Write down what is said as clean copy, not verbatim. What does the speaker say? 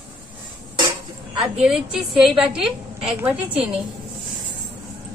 আর দিয়ে দিচ্ছি সেই বাটি এক বাটি চিনি।